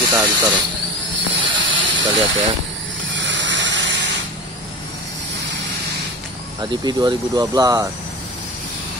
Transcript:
Kita antar. Kita lihat ya. ADP 2012.